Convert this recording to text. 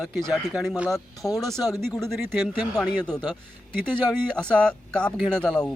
की ज्या ठिकाणी मला थोडंसं अगदी कुठेतरी थेंब थेंब पाणी येत होतं, तिथे ज्यावेळी असा काप घेण्यात आला.